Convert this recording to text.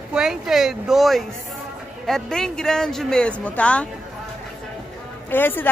52. É bem grande mesmo, tá? Esse